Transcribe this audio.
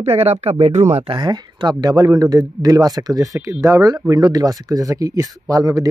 पे अगर आपका बेडरूम आता है तो आप डबल विंडो दिलवा सकते हो, जैसे कि डबल विंडो दिलवा सकते हो, जैसे कि इस वाल में भी।